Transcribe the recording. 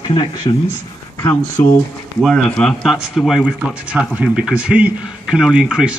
Connections, council, wherever, that's the way we've got to tackle him, because he can only increase.